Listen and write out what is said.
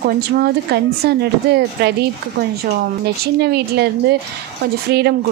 கொஞ்சமாவது கன்சர்ன் எடுத்து பிரதீப்க்கு கொஞ்சம் இந்த சின்ன வீட்டிலேருந்து கொஞ்சம் ஃப்ரீடம்.